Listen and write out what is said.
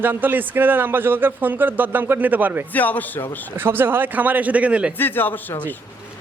জানতে হলে স্ক্রিনে দেওয়া নাম্বার যোগাযোগ করে ফোন করে দরদাম করে নিতে পারবে। জি অবশ্যই অবশ্যই। সবচেয়ে ভালো হয় খামারে এসে দেখে নিলে। জি জি অবশ্যই অবশ্যই।